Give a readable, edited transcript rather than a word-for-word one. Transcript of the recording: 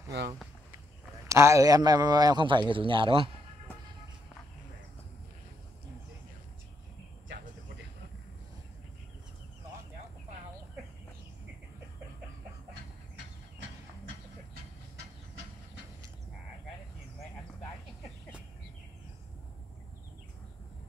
Vâng. À em không phải người chủ nhà đúng không?